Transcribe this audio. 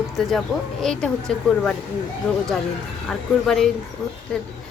ঘুরতে যাব। এইটা হচ্ছে কোরবানি রোজার ঈদ। আর কোরবানির।